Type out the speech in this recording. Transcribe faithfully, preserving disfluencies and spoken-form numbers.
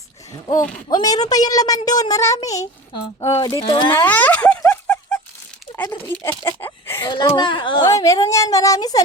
Oh, oh, meron pa yung laman doon, marami. Oh. Oh, dito na. Ano yan? Oh, Wala na. Oh. Oh, meron yan, marami sa.